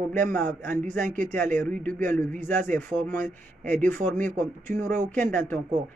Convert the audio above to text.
Problème en disant que tu as les rides ou bien le visage est déformé, comme tu n'aurais aucun dans ton corps.